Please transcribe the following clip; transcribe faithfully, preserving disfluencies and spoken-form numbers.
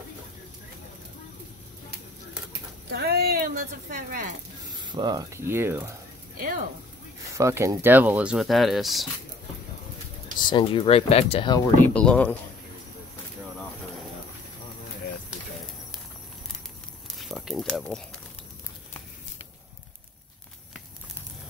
Damn, that's a fat rat. Fuck you. Ew. Fucking devil is what that is. Send you right back to hell where you belong. Fucking devil.